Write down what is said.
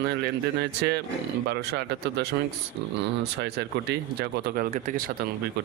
লেনদেন হয়েছে 1278.64 কোটি, যা গতকালকে থেকে 97 কোটি।